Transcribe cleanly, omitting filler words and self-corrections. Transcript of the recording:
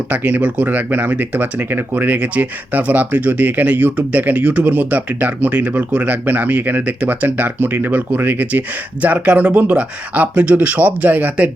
মোডটাকে enable করে রাখবেন। আমি দেখতে পাচ্ছেন এখানে করে রেখেছি। তারপর আপনি যদি এখানে ইউটিউব দেখেন, ইউটিউবের মধ্যে আপনি dark mode enable করে রাখবেন। আমি এখানে দেখতে পাচ্ছেন dark mode enable করে রেখেছি। যার কারণে বন্ধুরা আপনি যদি সব জায়গাতে